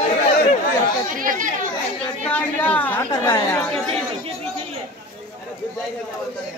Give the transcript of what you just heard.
क्या कर रहा है यार?